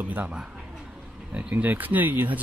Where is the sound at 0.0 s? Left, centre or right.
Right.